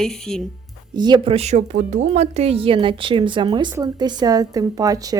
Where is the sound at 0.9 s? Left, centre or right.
Centre.